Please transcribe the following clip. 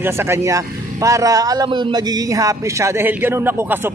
Sa kanya para alam mo yun, magiging happy siya dahil ganun ako.